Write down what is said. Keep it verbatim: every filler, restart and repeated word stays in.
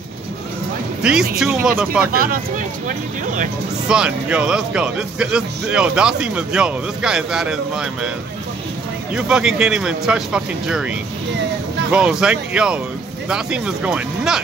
These two motherfuckers. What are you doing? Son, yo, let's go. This, this, yo, Dhalsim is, yo, this guy is out of his mind, man. You fucking can't even touch fucking Juri. Bro, it's like, yo, Dhalsim is going nuts.